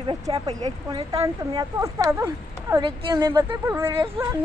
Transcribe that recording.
Chapa y pone tanto me ha costado. Ahora, ¿quién me va a devolver eso a mí?